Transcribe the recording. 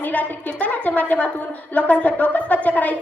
आणि रात्री कीर्तनाच्या माध्यमातून लोकांचं डोकं स्वच्छ करायचं.